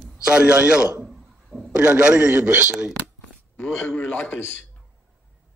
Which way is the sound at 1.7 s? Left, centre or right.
Centre.